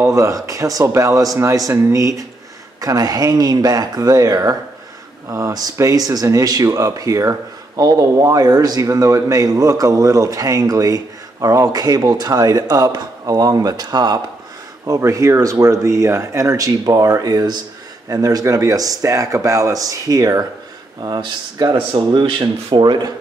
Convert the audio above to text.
All the Kessil ballast nice and neat, kind of hanging back there. Space is an issue up here. All the wires, even though it may look a little tangly, are all cable tied up along the top. Over here is where the energy bar is, and there's going to be a stack of ballast here. She's got a solution for it.